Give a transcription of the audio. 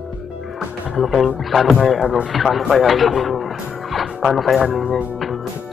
Paano kaya ano niya yung